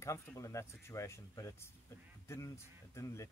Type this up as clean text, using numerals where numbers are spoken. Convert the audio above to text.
Comfortable in that situation, but it didn't let